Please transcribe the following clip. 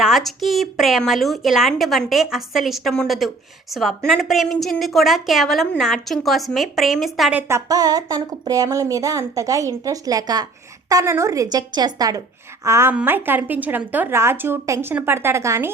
రాజుకి ప్రేమలు ఇలాంటివంటే అస్సలు ఇష్టం ఉండదు. స్వప్నను ప్రేమించింది కూడా కేవలం నాట్యం కోసమే ప్రేమిస్తాడే తప్ప తనకు ప్రేమల మీద అంతగా ఇంట్రెస్ట్ లేక తనను రిజెక్ట్ చేస్తాడు. ఆ అమ్మాయి కనిపించడంతో రాజు టెన్షన్ పడతాడు. కానీ